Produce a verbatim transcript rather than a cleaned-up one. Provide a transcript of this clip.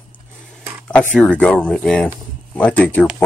I fear the government, man. I think they're a